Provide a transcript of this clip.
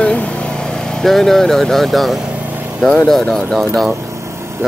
Dun, dun, dun, dun, dun. Dun, dun, dun, dun, dun.